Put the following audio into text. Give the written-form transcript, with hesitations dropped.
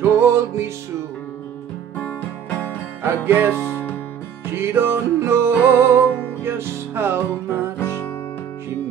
Told me so. I guess she don't know just how much she